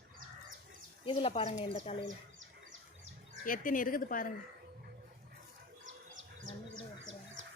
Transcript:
இதில் பாருங்கள், இந்த தலையில் எத்தனை இருக்குது பாருங்கள். மண்ணு கூட வைக்கிறேன்.